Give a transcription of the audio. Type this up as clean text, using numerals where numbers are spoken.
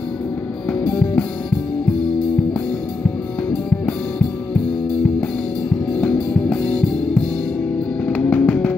(no speech)